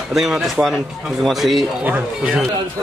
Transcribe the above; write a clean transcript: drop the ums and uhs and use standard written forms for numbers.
I think I'm going to have to spot him if he wants to eat. Yeah.